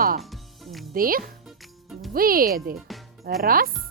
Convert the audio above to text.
Вдих, видих. Раз.